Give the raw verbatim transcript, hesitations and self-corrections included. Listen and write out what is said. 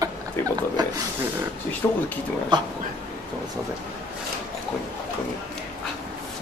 ということで、一言聞いてもらいましょう。すいません。ここに、ここに。あ。